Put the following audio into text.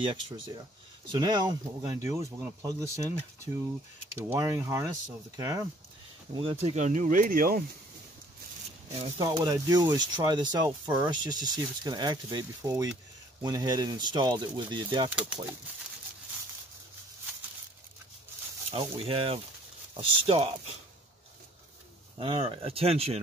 The extras there. So now what we're going to do is we're going to plug this in to the wiring harness of the car, and we're going to take our new radio, and I thought what I'd do is try this out first just to see if it's going to activate before we went ahead and installed it with the adapter plate. Oh, we have a stop. All right, attention.